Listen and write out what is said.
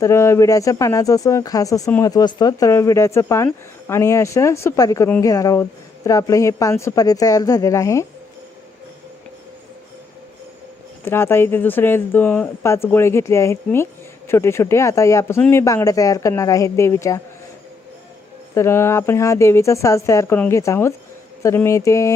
तर विड्याच्या पानाचं असं खास असं महत्त्व असतं. तर विड्याचं पान आणि असं सुपारी करून घेणार आहोत. तर आपलं हे पान सुपारी तयार झालेलं आहे. तर आता इथे दुसरे 5 गोळे घेतले आहेत मी छोटे छोटे. आता यापासून मी बांगड्या तयार करणार आहेत देवीच्या. तर आपण हा देवीचा साज तयार करून घेत आहोत. तर मी ते.